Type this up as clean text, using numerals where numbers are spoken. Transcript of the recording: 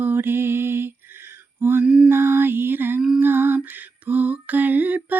ഒന്നായിറങ്ങാം പൂക്കൾ.